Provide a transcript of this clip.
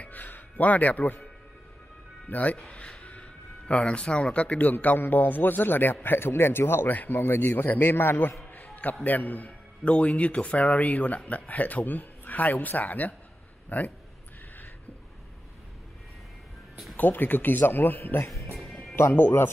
Quá là đẹp luôn. Đấy. Ở đằng sau là các cái đường cong bo vuốt rất là đẹp. Hệ thống đèn chiếu hậu này, mọi người nhìn có thể mê man luôn. Cặp đèn đôi như kiểu Ferrari luôn ạ. Đấy, hệ thống hai ống xả nhé. Đấy. Cốp thì cực kỳ rộng luôn. Đây, toàn bộ là.